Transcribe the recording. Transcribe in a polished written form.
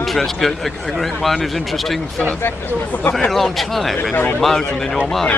A great wine is interesting for a very long time in your mouth and in your mind.